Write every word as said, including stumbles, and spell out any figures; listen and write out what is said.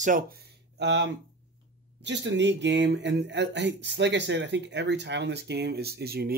So, um, just a neat game, and I, like I said, I think every tile in this game is, is unique.